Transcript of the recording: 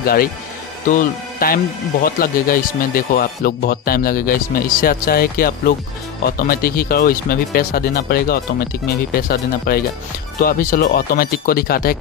गाड़ी। तो टाइम बहुत लगेगा इसमें, देखो आप लोग बहुत टाइम लगेगा इसमें। इससे अच्छा है कि आप लोग ऑटोमेटिक ही करो, इसमें भी पैसा देना पड़ेगा, ऑटोमेटिक में भी पैसा देना पड़ेगा। तो अभी चलो ऑटोमेटिक को दिखाते हैं।